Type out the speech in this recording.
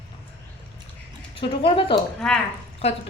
ছোট করবে তো? হ্যাঁ। কতটা?